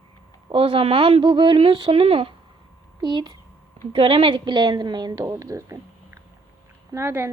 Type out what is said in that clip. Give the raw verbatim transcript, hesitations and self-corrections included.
O zaman bu bölümün sonu mu? Yiğit. Göremedik bile Enderman'i doğru düzgün. Nerede?